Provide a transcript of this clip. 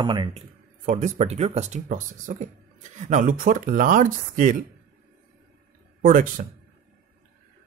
Permanently for this particular casting process. Okay. Now look for large scale production.